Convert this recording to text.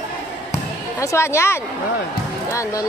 Nice one, yan. Yan, doon.